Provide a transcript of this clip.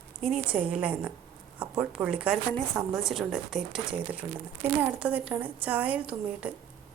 ഇനി ചെയ്യില്ല എന്ന്. അപ്പോൾ പുള്ളിക്കാരി തന്നെ സമ്മതിച്ചിട്ടുണ്ട് തെറ്റ് ചെയ്തിട്ടുണ്ടെന്ന്. പിന്നെ അടുത്ത തെറ്റാണ് ചായയിൽ തുമ്മിയിട്ട്.